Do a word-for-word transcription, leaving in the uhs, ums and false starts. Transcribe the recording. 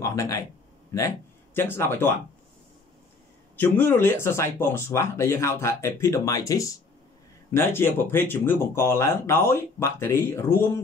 អស់ហ្នឹងឯងណា។ អញ្ចឹងស្ដាប់ឲ្យទាន់ ជំងឺរលាកសរសៃពងស្វាសដែលយើងហៅថា epidermitis ណា ជាប្រភេទជំងឺបង្កឡើងដោយបាក់តេរីរួម។